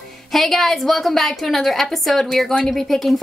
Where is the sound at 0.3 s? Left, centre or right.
Centre.